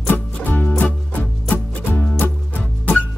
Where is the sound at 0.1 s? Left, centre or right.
Left.